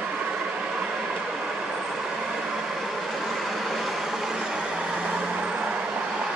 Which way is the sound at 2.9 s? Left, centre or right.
Centre.